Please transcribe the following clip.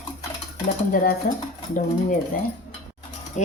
तिला पण जरा असं ढवळून घ्यायचं आहे.